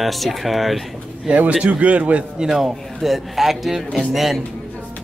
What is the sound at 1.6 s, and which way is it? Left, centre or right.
Speech, right.